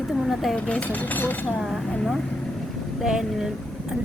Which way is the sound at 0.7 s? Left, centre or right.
Left.